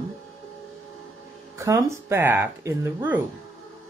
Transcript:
Comes back in the room.